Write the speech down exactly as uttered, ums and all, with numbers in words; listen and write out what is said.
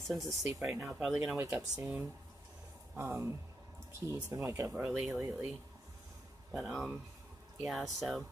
Son's asleep right now. Probably gonna wake up soon. Um, he's been waking up early lately. But, um, yeah, so.